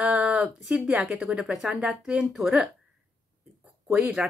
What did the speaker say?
සිද්ධියක්. එතකොට ප්‍රචණ්ඩත්වයෙන් තොර කොයි